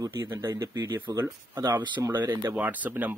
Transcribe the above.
ചെയ്യുന്നുണ്ട്. അതിന്റെ PDFകൾ അത് ആവശ്യമുള്ളവർ എന്റെ വാട്സപ്പ് നമ്പർ.